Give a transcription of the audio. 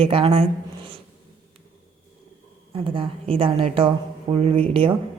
കാണാൻ. അപ്പോൾ ഇതാണ് കേട്ടോ ഫുൾ വീഡിയോ.